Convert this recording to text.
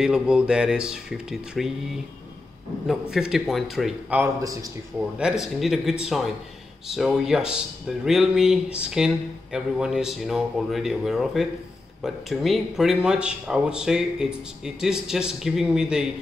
Available, that is 50.3 out of the 64. That is indeed a good sign. So yes, the Realme skin, everyone is, you know, already aware of it, but to me, pretty much I would say it is just giving me the